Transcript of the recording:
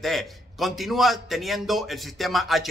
Continúa teniendo el sistema